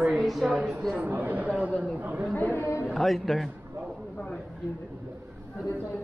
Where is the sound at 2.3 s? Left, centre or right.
Left.